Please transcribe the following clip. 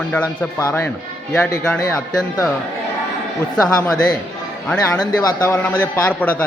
मंडळांचं पारायण या ठिकाणी अत्यंत उत्साहामध्ये आणि आनंदी वातावरणामध्ये पार पडत आहे.